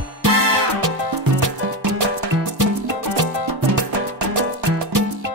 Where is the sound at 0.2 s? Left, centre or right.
Right.